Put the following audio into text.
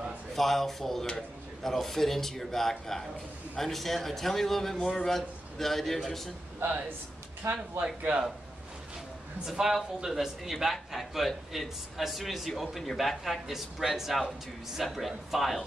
File folder that'll fit into your backpack. I understand. Tell me a little bit more about the idea, Tristan. It's kind of like it's a file folder that's in your backpack, but it's as soon as you open your backpack, it spreads out into separate files.